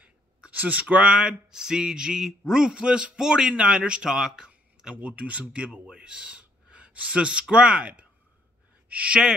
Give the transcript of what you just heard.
Subscribe, CG, Ruthless 49ers Talk, and we'll do some giveaways. Subscribe, share.